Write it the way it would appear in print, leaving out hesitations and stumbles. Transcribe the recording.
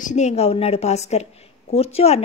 ఆకర్షణీయంగా ఉన్నాడు భాస్కర్. కూర్చో.